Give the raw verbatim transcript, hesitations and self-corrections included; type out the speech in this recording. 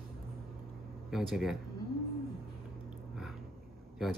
用这边，啊，用。